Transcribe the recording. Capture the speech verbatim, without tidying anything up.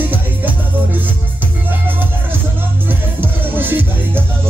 Y cantadores. La Pehuala resonante, pueblo de música y cantadores.